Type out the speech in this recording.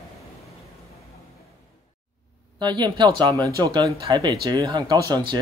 那验票闸门就跟台北捷运和高雄捷